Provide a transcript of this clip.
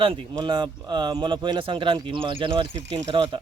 మొన్న పోయిన సంక్రాంతికి జనవరి 15 తర్వాత.